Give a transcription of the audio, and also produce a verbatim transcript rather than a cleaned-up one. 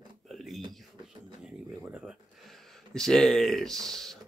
Believe or something, anyway, whatever. This is.